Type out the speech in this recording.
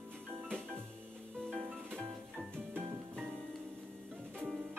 (no speech)